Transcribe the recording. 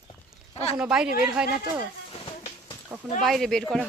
কখনো বাইরে বের হয় না তো, কখনো বাইরে বের করা।